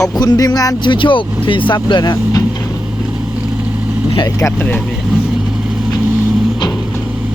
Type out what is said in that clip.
ขอบคุณทีมงานชูโชคทรีซับด้วยนะ ไอ้กัดเลยนี่